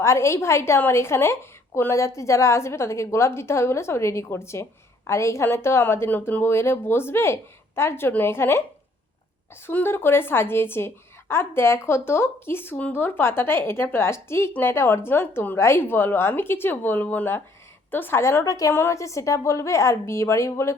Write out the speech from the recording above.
আর এই ভাইটা আমার এখানে কন্যাযাত্রী যারা আসবে তাদেরকে গোলাপ দিতে হবে বলে সব রেডি করছে। আর এইখানে তো আমাদের নতুন বউ এলে বসবে, তার জন্য এখানে সুন্দর করে সাজিয়েছে। আর দেখো তো কি সুন্দর পাতাটা, এটা প্লাস্টিক না এটা অরিজিনাল তোমরাই বলো, আমি কিছু বলবো না। তো সাজানোটা কেমন হচ্ছে সেটা বলবে। আর বিয়ে বাড়ি বলে।